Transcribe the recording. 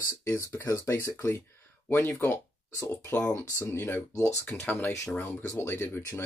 Is because basically when you've got sort of plants and, you know, lots of contamination around, because what they did with Chernobyl